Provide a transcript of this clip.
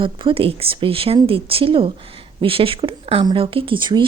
অদ্ভুত এক্সপ্রেশন দিচ্ছিল, বিশ্বাস করুন আমরা ওকে কিছুই।